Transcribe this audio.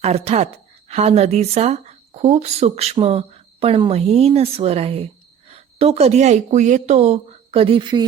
अर्थात हा नदीचा खूप सूक्ष्म पण महीन स्वर आहे. तो कधी ऐकू येतो, कधी.